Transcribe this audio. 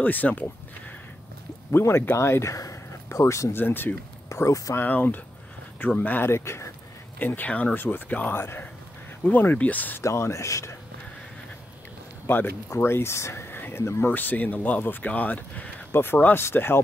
Really simple. We want to guide persons into profound, dramatic encounters with God. We want them to be astonished by the grace and the mercy and the love of God. But for us to help